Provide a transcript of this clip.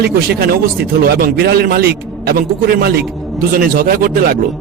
মালিকও সেখানে উপস্থিত হলো এবং বিড়ালের মালিক এবং কুকুরের মালিক দুজনে ঝগড়া করতে লাগলো।